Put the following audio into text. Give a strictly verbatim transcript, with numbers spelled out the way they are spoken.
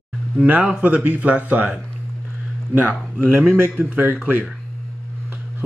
Now for the B flat side. Now, let me make this very clear.